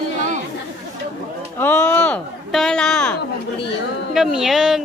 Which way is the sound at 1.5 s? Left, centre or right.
Centre.